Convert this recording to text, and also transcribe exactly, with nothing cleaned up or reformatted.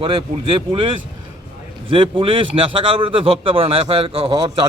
করে। যে পুলিশ যে পুলিশ নেশা কারবারিতে ধরতে পারে না, এফআইআর হওয়ার চার।